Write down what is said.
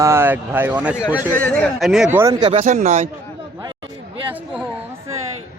এক ভাই অনেক খুশি। নিয়ে গড়েন কে বেচেন নাই? ভাই ব্যস্ত হচ্ছে।